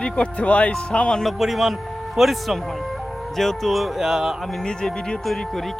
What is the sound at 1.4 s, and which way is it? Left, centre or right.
Speech, centre.